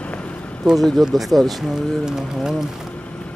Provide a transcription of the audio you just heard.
Тоже идет достаточно уверенно. Вон он.